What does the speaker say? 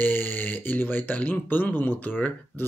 Ele vai estar limpando o motor dos